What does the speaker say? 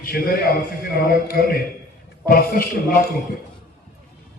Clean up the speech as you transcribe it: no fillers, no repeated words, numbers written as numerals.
शेजारी RCC नाला करणे 65 लाख रुपये.